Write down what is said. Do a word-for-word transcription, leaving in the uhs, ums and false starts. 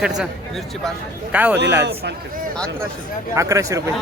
मिरची पाच. काय हो दिला आज? अकराशे. अकराशे रुपये.